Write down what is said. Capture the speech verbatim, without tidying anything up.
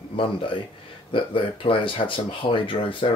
Monday that the players had some hydrotherapy.